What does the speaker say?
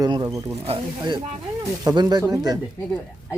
நூறுரூவா போட்டு கொடுங்க. ஷாப்பிங் பேக் නැද්ද? මේක.